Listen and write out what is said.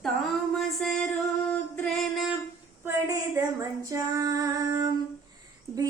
ತಾಮಸ ರುದ್ರನ ಪಡೆದ ಮಂಚ.